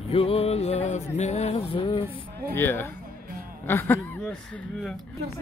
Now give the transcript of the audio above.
Your love never. Yeah. Нифига себе.